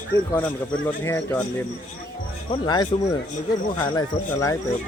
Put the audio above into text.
คืนก่อนนั้นก็เป็นรถแห่จอดเล่น คนหลายซุมื้อ มื้อคืนผู้ข้าไลฟ์สดก็หลายเติบ